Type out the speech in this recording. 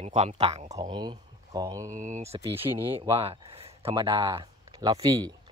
ความต่างของสปีชีส์นี้ว่าธรรมดาลัฟฟี่